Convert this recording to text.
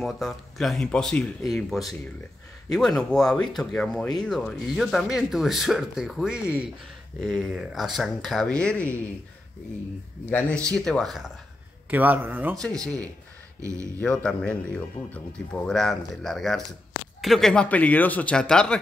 Motor. Claro, es imposible. Imposible. Y bueno, vos has visto que hemos ido, y yo también tuve suerte, fui a San Javier y gané 7 bajadas. Qué bárbaro, ¿no? Sí, sí. Y yo también digo, puta, un tipo grande, largarse. Creo que es más peligroso chatarra.